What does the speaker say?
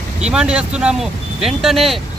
Demand చేస్తున్నాము. వెంటనే.